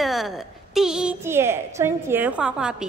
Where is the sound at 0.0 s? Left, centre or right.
Centre.